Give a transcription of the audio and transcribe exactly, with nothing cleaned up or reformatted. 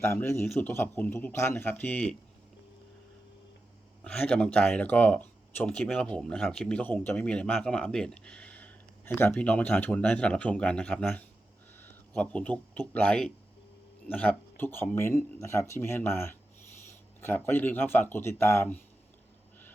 ตามเรื่องถึงที่สุดก็ขอบคุณทุกๆท่านนะครับ ที่ ให้กำลังใจแล้วก็ชมคลิปให้กับผมนะครับ คลิปนี้ก็คงจะไม่มีอะไรมากก็มาอัปเดต ให้กับพี่น้องประชาชนได้สดับรับชมกันนะครับนะ ขอบคุณทุกทุกไลค์ นะครับ ทุกคอมเมนต์นะครับ ที่มีให้มาครับ ก็อย่าลืมครับฝากกดติดตาม